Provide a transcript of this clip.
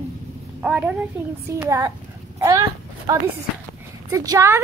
Oh, I don't know if you can see that. Oh, this is, it's a Jarvis.